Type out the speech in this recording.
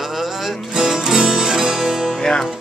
Yeah.